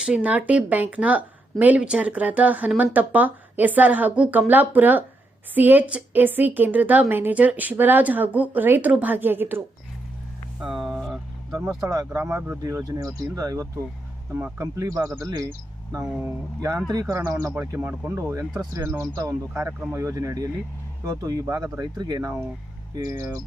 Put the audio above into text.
ಶ್ರೀ ನಾಟಿ ಬ್ಯಾಂಕ್ನ ಮೇಲ್ವಿಚಾರಕರಾದ ಹನುಮಂತಪ್ಪ ಎಸ್ಆರ್ ಹಾಗೂ ಕಮಲಾಪುರ ಸಿಎಚ್ಎಸ್ಸಿ ಕೇಂದ್ರದ ಮ್ಯಾನೇಜರ್ ಶಿವರಾಜ್ ಹಾಗೂ ರೈತರು ಭಾಗಿಯಾಗಿದ್ದರು. ಧರ್ಮಸ್ಥಳ ಗ್ರಾಮಾಭಿವೃದ್ಧಿ ಯೋಜನೆ ವತಿಯಿಂದ ಇವತ್ತು ನಮ್ಮ ಕಂಪ್ಲಿ ಭಾಗದಲ್ಲಿ ನಾವು ಯಾಂತ್ರೀಕರಣವನ್ನು ಬಳಕೆ ಮಾಡಿಕೊಂಡು ಯಂತ್ರಶ್ರೀ ಅನ್ನುವಂಥ ಒಂದು ಕಾರ್ಯಕ್ರಮ ಯೋಜನೆ ಅಡಿಯಲ್ಲಿ ಇವತ್ತು ಈ ಭಾಗದ ರೈತರಿಗೆ ನಾವು ಈ